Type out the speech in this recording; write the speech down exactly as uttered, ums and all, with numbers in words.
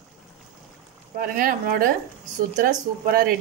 பாருங்கள், நம்மளோட சுத்ரா சூப்பராக ரெடி.